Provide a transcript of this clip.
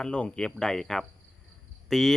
โรงเก็บได้ครับ ตี